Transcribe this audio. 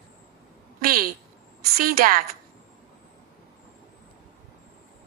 B. C. DAC.